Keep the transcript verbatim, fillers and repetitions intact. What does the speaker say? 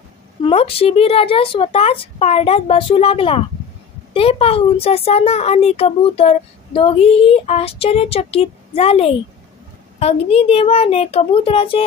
मग शिबी राजा स्वतःच पारड्यात बसू लागला. ते पाहून ससाणा आणि कबूतर दोघेही आश्चर्यचकित झाले. अग्निदेवाने कबुतराचे.